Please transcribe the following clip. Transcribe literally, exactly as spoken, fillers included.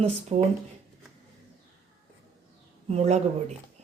Spoon മുളക് പൊടി.